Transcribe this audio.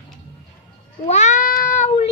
Wow,